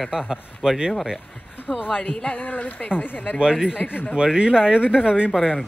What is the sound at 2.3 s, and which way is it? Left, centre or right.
A woman's voice, left.